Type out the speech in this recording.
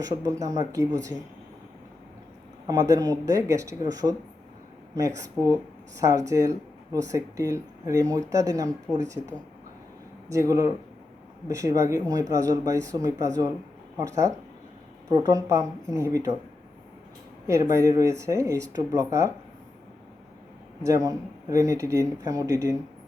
ওষুধ বলতে আমরা কি বুঝি? আমাদের মধ্যে গ্যাস্ট্রিকের ওষুধ ম্যাক্সপ্রো, সার্জেল, লোসেকটিল, রেমো ইত্যাদি নাম পরিচিত, যেগুলোর বেশিরভাগই ওমিপ্রাজল বা ইসোমিপ্রাজল, অর্থাৎ proton pump inhibitor. এর বাইরে রয়েছে H2 blocker, যেমন রেনিটিডিন, ফ্যামোটিডিন।